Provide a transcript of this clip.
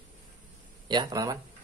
Ya, teman-teman.